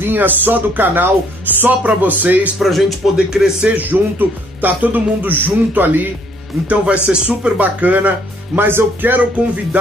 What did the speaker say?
Só do canal, só para vocês, pra gente poder crescer junto, tá todo mundo junto ali, então vai ser super bacana. Mas eu quero convidar